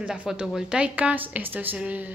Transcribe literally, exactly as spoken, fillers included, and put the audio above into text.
Celdas fotovoltaicas, esto es el